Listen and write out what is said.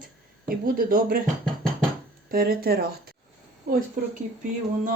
І буде добре перетирати. Ось прокипів у нас.